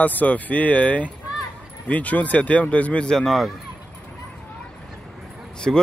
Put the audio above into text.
A Sofia, hein? 21 de setembro de 2019. Segura.